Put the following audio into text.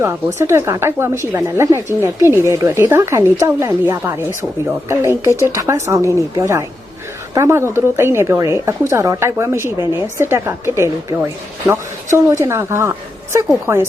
ရွာကိုစစ်တပ်ကတိုက်ပွဲမရှိဘဲနဲ့လက်နက်ကြီးနဲ့ပစ်နေတဲ့အတွက်ဒေသခံတွေကြောက်လန့်နေရပါတယ်ဆိုပြီးတော့ကလိန်ကကျစ်တစ်ဖက်စောင်းနင်းနေပြောကြတယ်။ပထမဆုံးသူတို့သိမ်းနေပြောတယ်အခုကျတော့တိုက်ပွဲမရှိဘဲနဲ့စစ်တပ်ကပစ်တယ်လို့ပြောတယ်နော်။ဆိုလိုချင်တာကစစ်ကိုခေါ်ရင်။